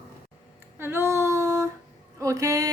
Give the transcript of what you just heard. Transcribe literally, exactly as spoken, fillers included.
ฮัลโหล โอเค